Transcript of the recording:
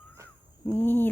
นี่